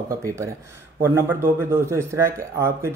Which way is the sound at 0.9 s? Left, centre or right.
Centre.